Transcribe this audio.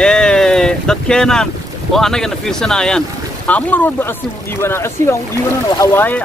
Dadkeenaan oo annagana fiirsanayaan aan mar walba codsiga u dhiibanaa. Codsigaan u dhiibanana waxaa waaye.